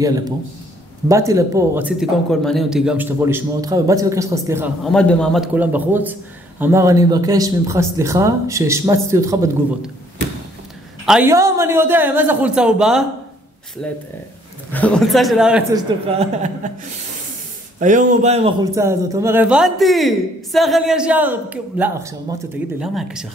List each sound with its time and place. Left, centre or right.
1.0 s a man's voice: centre
11.1 s a man's voice: centre
16.2 s speech: right
17.7 s a man's voice: right; by 23.2 s centre